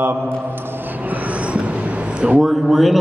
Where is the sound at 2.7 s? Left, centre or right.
Centre.